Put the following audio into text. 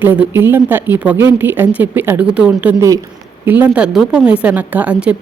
లేదు, ఇల్లంతా ఈ పొగేంటి అని చెప్పి అడుగుతూ ఉంటుంది. ఇల్లంతా ధూపం వేశానక్క అని చెప్పి.